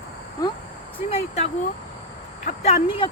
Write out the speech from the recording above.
어? 치매 있다고? 밥도 안 먹여.